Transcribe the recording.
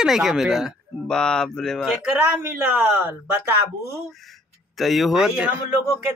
नहीं के मिला। बाप रे बाप, केकरा मिलल बताबू? तो इहो हम लोगों के।